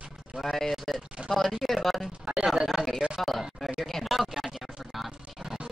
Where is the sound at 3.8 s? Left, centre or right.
Centre.